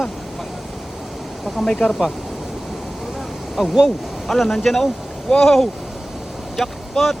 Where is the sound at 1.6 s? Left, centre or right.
Centre.